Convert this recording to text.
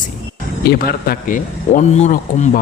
এবার তাকে অন্যরকম।